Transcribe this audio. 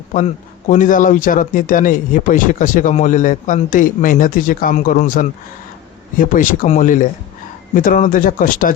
पण कोणी त्याला विचारत नाही त्याने हे पैसे कसे कमवलेले आहे, पण ते मेहनतीचे काम करून हे पैसे कमवलेले आहे. मित्रांनो, त्याच्या कष्टाचे.